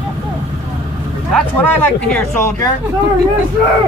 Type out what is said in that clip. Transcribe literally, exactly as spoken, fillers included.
That's what I like to hear, soldier. Sir, yes, sir.